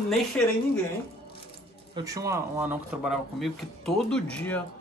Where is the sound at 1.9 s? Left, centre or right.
Centre.